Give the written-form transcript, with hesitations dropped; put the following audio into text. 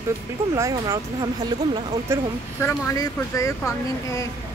بالجملة. أيوه، ما أنا قلت لها محل جملة، قلت لهم. السلام عليكم، ازيكم عاملين إيه؟